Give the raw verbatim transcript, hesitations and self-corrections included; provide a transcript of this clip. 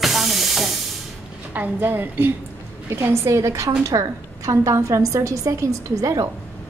On the machine, and then you can see the counter count down from thirty seconds to zero.